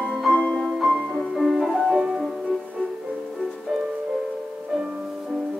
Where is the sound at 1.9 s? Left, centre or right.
Centre.